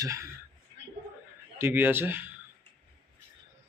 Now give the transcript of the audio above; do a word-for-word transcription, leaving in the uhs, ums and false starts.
TV আছে।